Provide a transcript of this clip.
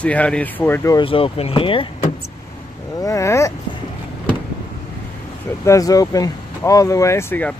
See how these four doors open here. That. So it does open all the way, so you got